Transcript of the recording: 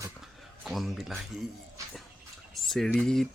কণ বিলাহী, চেৰি।